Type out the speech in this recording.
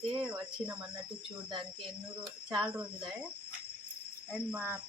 వచ్చినాం అన్నట్టు చూడడానికి. చాలా రోజులే. అండ్ మా.